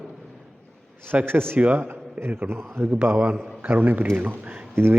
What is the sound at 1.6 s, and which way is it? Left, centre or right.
Speech, right.